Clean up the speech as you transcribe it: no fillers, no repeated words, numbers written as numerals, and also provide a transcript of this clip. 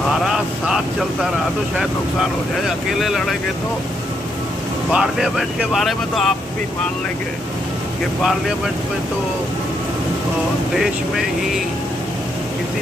हमारा साथ चलता रहा तो शायद नुकसान हो जाए, अकेले लड़ेंगे तो। पार्लियामेंट के बारे में तो आप भी मान लेंगे कि पार्लियामेंट में तो देश में ही किसी।